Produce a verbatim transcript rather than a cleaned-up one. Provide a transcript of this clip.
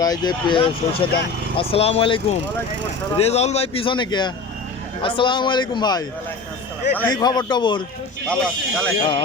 এই যে পে- সরিষার দাম। আসসালামু আলাইকুম রেজাউল ভাই, পিছনে কে? আসসালামু আলাইকুম ভাই, কি খবর টবর? ভালো। হ্যাঁ।